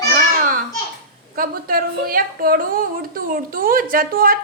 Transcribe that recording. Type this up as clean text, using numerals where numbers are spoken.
હા, કબૂતરોનું એક ટોળું ઉડતું ઉડતું જતું.